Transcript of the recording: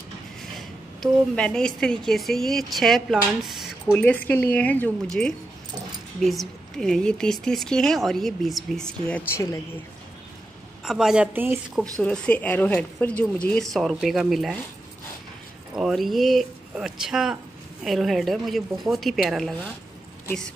तो मैंने इस तरीके से ये 6 प्लांट्स कोलियस के लिए हैं जो मुझे 20, ये 30-30 के हैं और ये 20-20 के अच्छे लगे। अब आ जाते हैं इस खूबसूरत से एरोहेड पर जो मुझे ये 100 रुपये का मिला है और ये अच्छा एरोहेड है, मुझे बहुत ही प्यारा लगा। इस